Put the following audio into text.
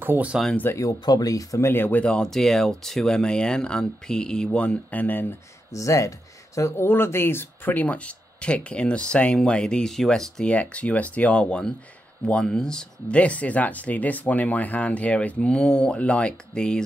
Call signs that you're probably familiar with are DL2MAN and PE1NNZ. So all of these pretty much tick in the same way, these USDX, USDR ones. This is actually, this one in my hand here is more like the